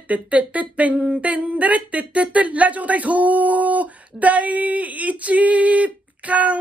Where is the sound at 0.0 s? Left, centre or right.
Right.